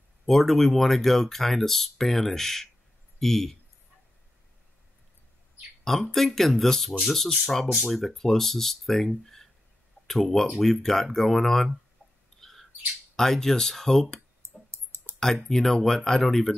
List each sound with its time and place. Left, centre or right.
0.3 s speech: centre
5.9 s speech: centre
12.4 s bird: centre
13.1 s speech: centre
14.7 s clicking: right
15.4 s speech: centre